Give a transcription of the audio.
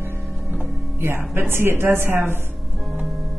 Yeah, but see, it does have.